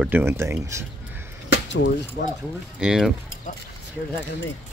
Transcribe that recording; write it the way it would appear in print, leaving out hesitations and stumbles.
Are doing things. Tours, water tours. Yeah. Oh, scared the heck out of me.